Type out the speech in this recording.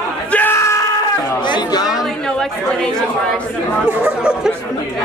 Yeah! There's literally no explanation why I should have lost this competition.